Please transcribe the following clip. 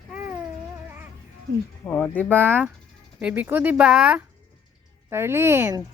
Oh, di ba? Baby ko, di ba? Darlene.